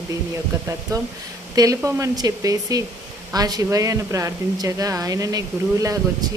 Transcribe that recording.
దీని యొక్క తత్వం తెలుపమని చెప్పేసి ఆ శివయ్యను ప్రార్థించగా ఆయననే గురువులాగొచ్చి.